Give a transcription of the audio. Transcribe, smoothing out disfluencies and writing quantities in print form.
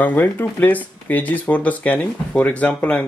I'm going to place pages for the scanning. For example, I'm